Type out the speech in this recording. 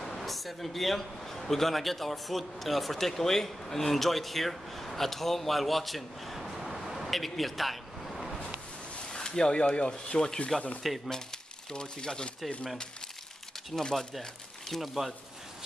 7 p.m. We're gonna get our food for takeaway and enjoy it here at home while watching Epic Meal Time. Yo, yo, yo, show what you got on tape, man. Show what you got on tape, man. What you know about that? What you know about?